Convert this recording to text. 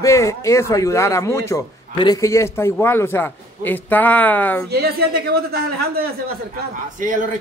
Vez eso ayudara mucho. Pero es que ella está igual, o sea, está... Si ella siente que vos te estás alejando, ella se va a acercar. Ah, sí, ella lo